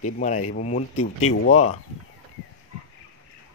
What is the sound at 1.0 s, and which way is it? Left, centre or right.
Speech, left.